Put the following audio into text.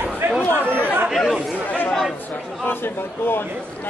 Go on.